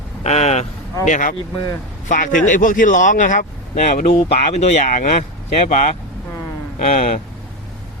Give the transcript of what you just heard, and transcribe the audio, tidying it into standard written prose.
เนี่ยครับ ฝีมือ ฝากถึงไอ้พวกที่ร้องนะครับนะมาดูป๋าเป็นตัวอย่างนะใช่ไหมป๋า อืม อ่า